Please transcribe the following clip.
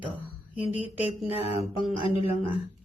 Hindi tape na pang ano lang ah.